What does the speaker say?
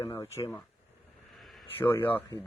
Очима. Що я.